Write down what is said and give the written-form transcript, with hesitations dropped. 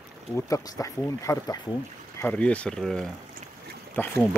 والطقس تحفون، بحر تحفون، بحر ياسر تحفون.